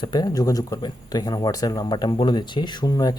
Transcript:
যোগাযোগ করবেন। তো এখানে হোয়াটসঅ্যাপ নাম্বারটা আমি বলে দিচ্ছি, 01।